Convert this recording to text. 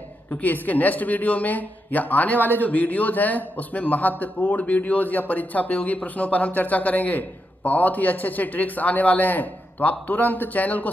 क्योंकि इसके next video में या आने वाले जो वीडियोज हैं उसमें महत्वपूर्ण वीडियोज या परीक्षा उपयोगी प्रश्नों पर हम चर्चा करेंगे। बहुत ही अच्छे अच्छे ट्रिक्स आने वाले हैं, तो आप तुरंत चैनल को।